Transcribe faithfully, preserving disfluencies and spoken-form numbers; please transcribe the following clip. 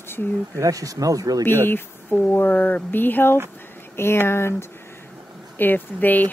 To It actually smells really be good. For bee health, and if they